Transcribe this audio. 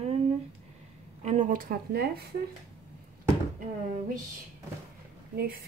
1,39 €. Oui, les.